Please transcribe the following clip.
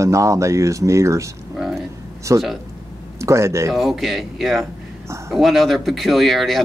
Nam, they used meters. Right. So go ahead, Dave. Oh, okay, yeah. One other peculiarity, I